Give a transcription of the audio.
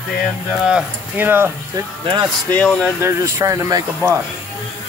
And, you know, they're not stealing it. They're just trying to make a buck.